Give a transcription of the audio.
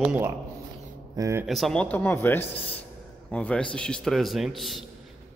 Vamos lá. Essa moto é uma Versys X300.